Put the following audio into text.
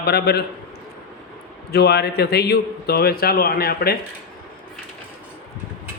બરાબર જો આ રીતે થઈ ગયું. તો હવે ચાલો આને આપણે.